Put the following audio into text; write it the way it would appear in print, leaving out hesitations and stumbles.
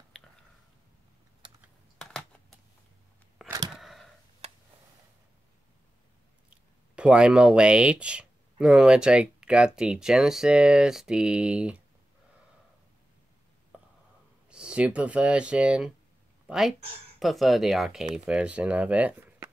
Primal Rage, in which I got the Genesis, the Super version. I prefer the arcade version of it.